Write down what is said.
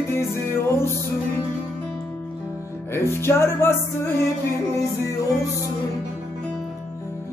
Dizi olsun. Efkar bastı hepimizi olsun.